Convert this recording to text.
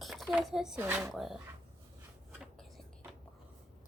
끼워서 할 수 있는 거예요. 이렇게 생긴 거.